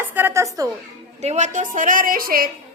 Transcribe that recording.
करत असतो तेव्हा तो सरळ रेषेत.